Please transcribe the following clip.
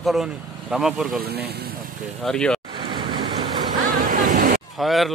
Colony. Ramapur colony. Okay, और ये fire.